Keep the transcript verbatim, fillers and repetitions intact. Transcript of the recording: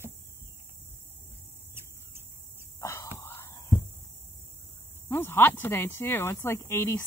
Oh. It was hot today too. It's like eighty.